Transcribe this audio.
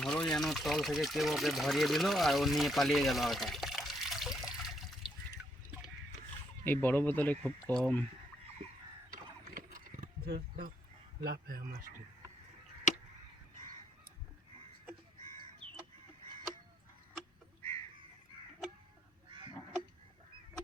হলো যেন তল থেকে কেউ ওকে ধরিয়ে দিল আর ও নিয়ে পালিয়ে গেল ওটা। এই বড় বোতলে খুব কম। লাফায় মাছটি।